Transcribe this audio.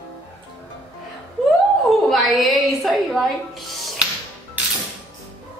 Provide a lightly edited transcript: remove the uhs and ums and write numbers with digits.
Vai, é isso aí, vai.